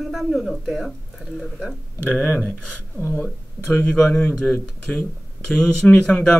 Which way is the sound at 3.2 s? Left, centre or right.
Left.